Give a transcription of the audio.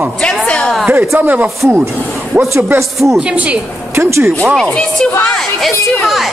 Jamsil. Hey, tell me about food. What's your best food? Kimchi. Kimchi, wow. Kimchi's too hot. It's too hot.